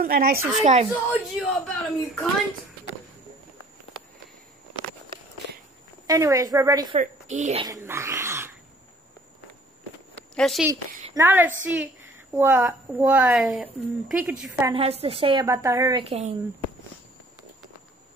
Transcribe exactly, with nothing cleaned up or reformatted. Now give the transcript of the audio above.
And I subscribe. I told you about him, you cunt. Anyways, we're ready for Irma. Let's see. Now let's see what what Pikachu fan has to say about the hurricane.